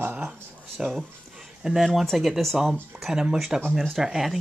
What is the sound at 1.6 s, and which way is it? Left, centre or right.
Speech, centre.